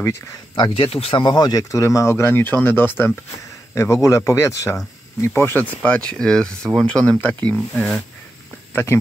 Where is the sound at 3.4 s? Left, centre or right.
Left.